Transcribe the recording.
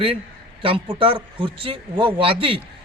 Print, computer, खुर्ची व वादी.